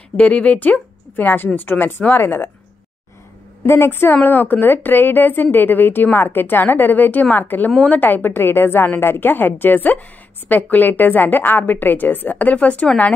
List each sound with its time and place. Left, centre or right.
0.2 s a woman's voice: left
3.6 s a woman's voice: left
4.2 s a woman's voice: left